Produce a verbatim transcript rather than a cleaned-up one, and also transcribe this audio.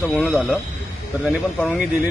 बोलणं झालं तर त्यांनी पण परवानगी दिली.